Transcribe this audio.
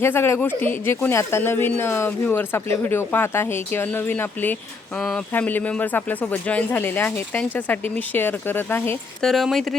ह्या सगळ्या गोष्टी जे कोणी आता नवीन व्ह्युअर्स आपले व्हिडिओ पाहत आहे किंवा नवीन आपले फॅमिली मेंबर्स आपल्यासोबत जॉईन झालेले आहेत, त्यांच्यासाठी मी शेअर करत आहे. तर मैत्रिणी.